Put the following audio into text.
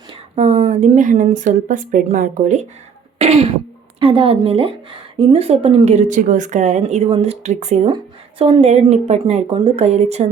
ನಿಂಬೆಹಣ್ಣನ್ನು ಸ್ವಲ್ಪ ಸ್ಪ್ರೆಡ್ ಮಾಡ್ಕೊಳ್ಳಿ. ಅದಾದಮೇಲೆ ಇನ್ನೂ ಸ್ವಲ್ಪ ನಿಮಗೆ ರುಚಿಗೋಸ್ಕರ ಇದು ಒಂದು ಟ್ರಿಕ್ಸ್ ಇದು. ಸೊ ಒಂದೆರಡು ನಿಪ್ಪಟ್ಟನ್ನ ಇಟ್ಕೊಂಡು ಕೈಯಲ್ಲಿ.